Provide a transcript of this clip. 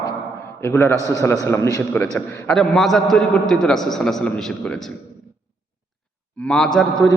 এগুলো রাসূল সাল্লাল্লাহু আলাইহি সাল্লাম নিষেধ করেছেন। আরে মাজার তৈরি করতেই তো রাসূল সাল্লাল্লাহু আলাইহি সাল্লাম নিষেধ করেছেন। মাজার তৈরি।